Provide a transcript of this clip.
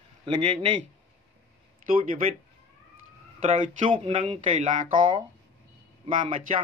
ល្ងាចនេះទូចដេវីតត្រូវជួបនឹងកីឡាករបាទម្ចាស់។